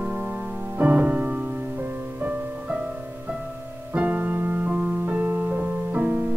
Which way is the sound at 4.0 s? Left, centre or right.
Right.